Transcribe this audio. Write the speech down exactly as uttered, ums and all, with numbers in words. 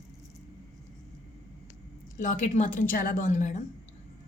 Locket మాత్రం చాలా బాగుంది మేడం.